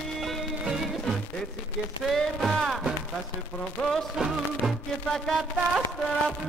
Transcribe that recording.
Έτσι και σένα θα σε προδώσουν και θα καταστραφείς.